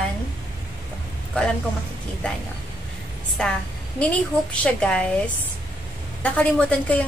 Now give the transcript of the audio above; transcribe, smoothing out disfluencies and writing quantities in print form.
Ko alam kung makikita nyo. Sa mini hoop siya, guys. Nakalimutan ko yung